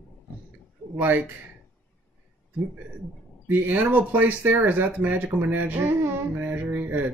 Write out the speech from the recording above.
Like the animal place there, is that the Magical Menagerie?